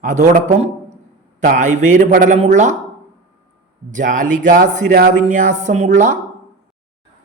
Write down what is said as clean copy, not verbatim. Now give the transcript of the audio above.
അതോടൊപ്പം തായ്വേര് പടലമുള്ള ജാലികാസിരാവിന്യാസമുള്ള.